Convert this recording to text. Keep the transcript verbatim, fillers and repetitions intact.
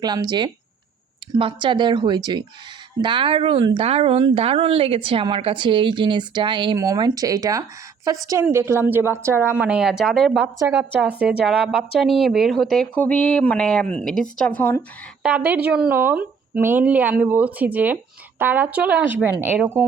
দেখলাম যে বাচ্চাদের হইচই। দারুণ দারুণ দারুণ লেগেছে আমার কাছে এই জিনিসটা, এই মোমেন্ট। এটা ফার্স্ট টাইম দেখলাম যে বাচ্চারা, মানে যাদের বাচ্চা কাচ্চা আছে, যারা বাচ্চা নিয়ে বের হতে খুবই মানে ডিস্টার্ব হন, তাদের জন্য মেইনলি আমি বলছি যে তারা চলে আসবেন এরকম।